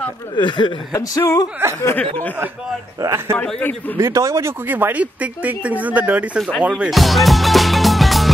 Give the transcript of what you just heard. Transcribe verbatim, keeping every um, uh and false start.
Anshu! Oh my god. We're talking about your cooking. Why do you think, take things in the dirty sense always?